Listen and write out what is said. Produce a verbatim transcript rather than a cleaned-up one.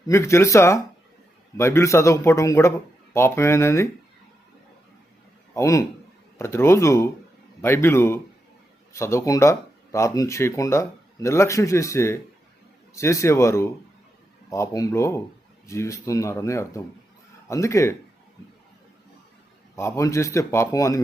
మీకు తెలుసా, బైబిల్ చదవకపోవడం కూడా పాపమేనని? అవును, ప్రతిరోజు బైబిలు చదవకుండా, ప్రార్థన చేయకుండా నిర్లక్ష్యం చేసే చేసేవారు పాపంలో జీవిస్తున్నారని అర్థం. అందుకే పాపం చేస్తే పాపం అని.